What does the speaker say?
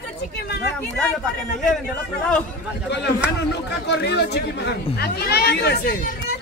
Chiquimán, aquí no hay para que me lleven del otro lado. Con las manos nunca ha corrido, Chiquimán. Aquí no hay. Tírese.